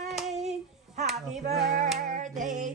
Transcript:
Happy birthday.